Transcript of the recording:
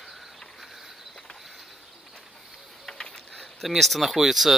Это место находится